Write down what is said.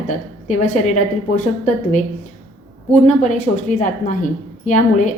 तेव्हा शरीरातील पोषक तत्वे पूर्णपणे शोषली जात नाही. यामुळे.